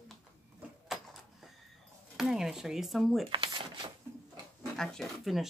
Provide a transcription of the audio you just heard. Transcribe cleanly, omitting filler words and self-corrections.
And I'm going to show you some WIPs. Actually, I finished.